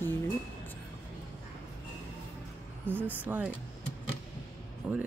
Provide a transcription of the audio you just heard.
Cute. Is this like, what